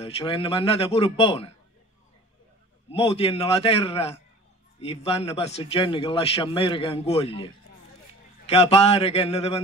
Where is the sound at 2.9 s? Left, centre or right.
Centre.